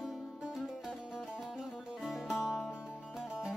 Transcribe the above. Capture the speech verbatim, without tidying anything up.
(no speech)